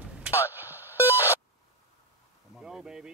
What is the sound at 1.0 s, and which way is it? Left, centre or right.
Music, left.